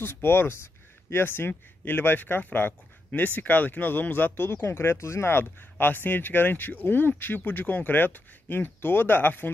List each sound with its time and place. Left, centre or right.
0.0 s speech: left
1.5 s speech: left
4.5 s speech: left